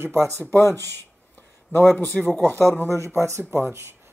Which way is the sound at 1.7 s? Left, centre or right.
Left.